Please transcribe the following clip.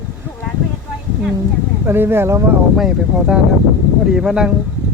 ลูกหลานไม่เฮ็ดไว้ อืมอันนี้แม่เรามาเอาไม้ไปเผาถ่านครับพอดีมานั่ง